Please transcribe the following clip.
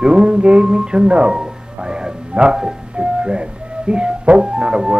Soon gave me to know I had nothing to dread. He spoke not a word.